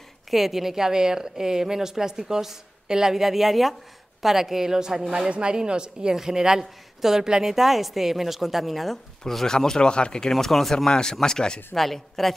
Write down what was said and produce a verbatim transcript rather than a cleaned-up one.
Que tiene que haber eh, menos plásticos en la vida diaria para que los animales marinos y en general todo el planeta esté menos contaminado. Pues os dejamos trabajar, que queremos conocer más, más clases. Vale, gracias.